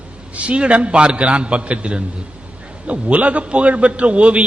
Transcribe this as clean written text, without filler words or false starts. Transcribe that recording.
சீடன் பார்க்கிறான் பக்கத்திலிருந்து, இந்த உலக புகழ்பெற்ற ஓவிய.